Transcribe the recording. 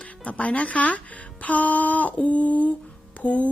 ต่อไปนะคะพออู ภู